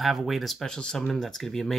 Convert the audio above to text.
Have a way to special summon him. That's going to be amazing.